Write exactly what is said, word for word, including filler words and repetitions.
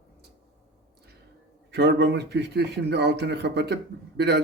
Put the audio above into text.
Çorbamız pişti. Şimdi altını kapatıp biraz